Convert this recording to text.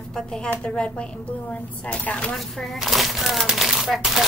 But they had the red, white, and blue one, so I got one for breakfast.